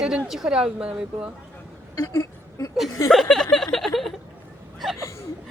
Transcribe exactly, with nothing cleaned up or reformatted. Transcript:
Ти один тихаря від мене випила.